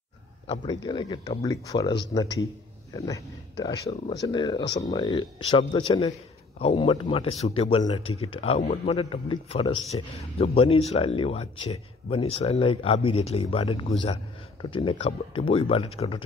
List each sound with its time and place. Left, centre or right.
0.5 s speech: centre